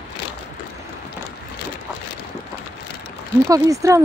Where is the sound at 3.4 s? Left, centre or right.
Centre.